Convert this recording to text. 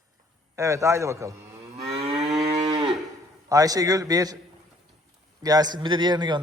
Evet, haydi bakalım. Ayşegül bir gelsin, bir de diğerini gönder.